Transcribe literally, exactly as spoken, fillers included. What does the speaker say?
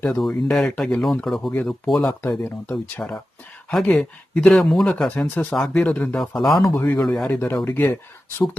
ಅದು ಇಂಡೈರೆಕ್ಟ್ ಆಗಿ ಎಲ್ಲೋ ಒಂದ್ ಕಡೆ ಹೋಗಿ ಅದು ಪೋಲ್ ಆಗ್ತಾ ಇದೆ ಅನ್ನುವಂಥ ವಿಚಾರ. ಹಾಗೆ ಇದರ ಮೂಲಕ ಸೆನ್ಸಸ್ ಆಗದೇ ಇರೋದ್ರಿಂದ ಫಲಾನುಭವಿಗಳು ಯಾರಿದ್ದಾರೆ ಅವರಿಗೆ ಸೂಕ್ತ.